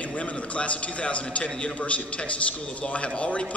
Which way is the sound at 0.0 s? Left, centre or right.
Left.